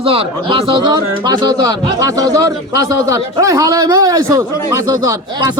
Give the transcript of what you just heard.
5000, 5000, 5000, 5000, এই হালে ভাই আইসো 5000।